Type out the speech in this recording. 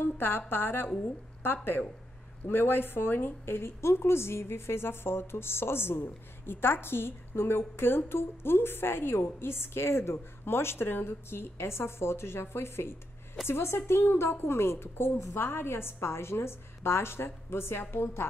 Apontar para o papel. O meu iPhone, ele inclusive fez a foto sozinho. E tá aqui no meu canto inferior esquerdo, mostrando que essa foto já foi feita. Se você tem um documento com várias páginas, basta você apontar.